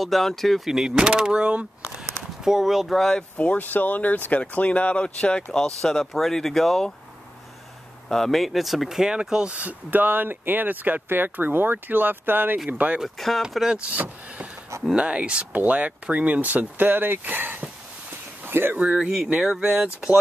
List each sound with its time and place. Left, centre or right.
0.0 s speech: centre
0.7 s speech: centre
2.4 s speech: centre
3.0 s speech: centre
3.3 s speech: left; by 6.9 s centre
8.1 s speech: centre; by 9.8 s right
9.8 s speech: right
12.7 s speech: right
13.5 s speech: centre
13.9 s speech: right
15.0 s speech: right
18.9 s speech: centre
19.7 s speech: right